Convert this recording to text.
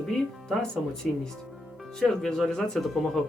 Собі та самоцінність. Ще візуалізація допомогла.